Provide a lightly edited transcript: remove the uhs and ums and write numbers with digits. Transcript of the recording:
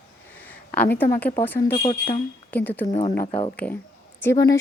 আমি তোমাকে পছন্দ করতাম, কিন্তু তুমি অন্য কাউকে। জীবনের।